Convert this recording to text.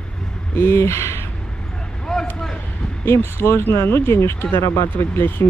И им сложно, ну, денежки зарабатывать для семьи.